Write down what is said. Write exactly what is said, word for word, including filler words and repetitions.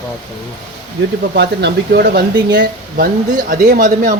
பார்த்தேன். யூடியூப்பை பார்த்துட்டு நம்பிக்கையோடு வந்தீங்க. வந்து அதே மாதமே.